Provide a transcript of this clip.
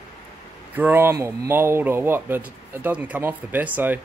Grime or mold or what, but it doesn't come off the best, so